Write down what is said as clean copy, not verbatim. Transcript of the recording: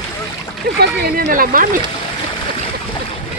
Fue que venían de la mano.